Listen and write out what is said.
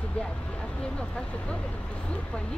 Sudėti. Aš nežinau, kas čia tokio, kad visur.